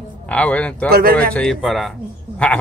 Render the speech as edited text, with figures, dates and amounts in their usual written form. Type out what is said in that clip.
Ah, bueno, entonces aprovecha ahí para...